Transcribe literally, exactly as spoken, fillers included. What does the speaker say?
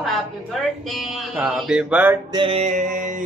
Happy birthday! Happy birthday!